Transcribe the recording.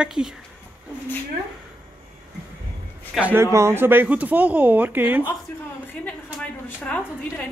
Kekkie. Op de muur. Is leuk man, zo ben je goed te volgen hoor, kind. En om 8 uur gaan we beginnen en dan gaan wij door de straat, want iedereen